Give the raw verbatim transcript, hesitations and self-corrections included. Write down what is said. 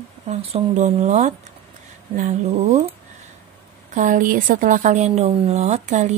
Langsung download. Lalu kali setelah kalian download, kalian